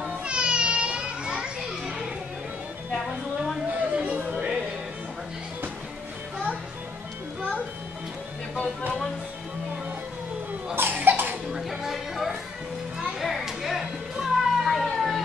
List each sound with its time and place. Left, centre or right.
0.0 s children playing: right
3.9 s a sound: right
10.7 s cough: right
11.5 s music: centre
13.2 s children playing: centre
14.1 s cat: centre